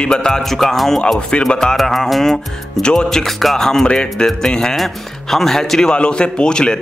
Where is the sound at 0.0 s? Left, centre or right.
Centre.